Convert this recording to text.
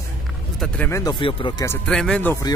Está tremendo frío, pero que hace tremendo frío.